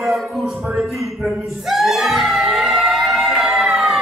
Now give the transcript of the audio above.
A cruz para ti e para mim.